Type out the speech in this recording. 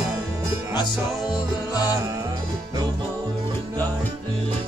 I saw the light, no more in darkness.